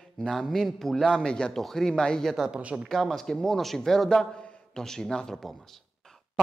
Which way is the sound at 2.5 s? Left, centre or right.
Right.